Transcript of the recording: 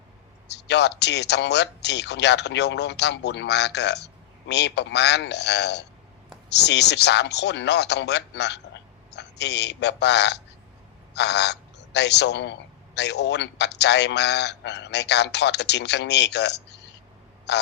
ยอดที่ทั้งหมดที่คุณญาติคุณโยมร่วมทำบุญมาก็มีประมาณ 43 คนเนาะ ทั้งเบิดนะ ที่แบบว่าได้ส่ง ได้โอนปัจจัยมาในการทอดกฐินครั้งนี้ก็